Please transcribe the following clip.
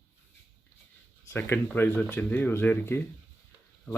Second prize వచ్చింది ఉజైర్కి.